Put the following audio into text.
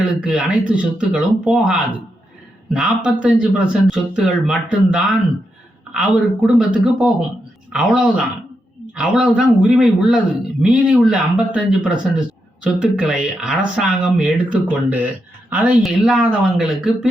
அனைத்து சொத்துக்களும் போகாது. 45% சொத்துகள் மட்டும்தான் அவர் குடும்பத்துக்கு போகும். அவ்வளவுதான் உரிமை உள்ளது. மீதி உள்ள 55% சொத்துக்களை அரசாங்கம் எடுத்துக்கொண்டு அதை இல்லாதவங்களுக்கு.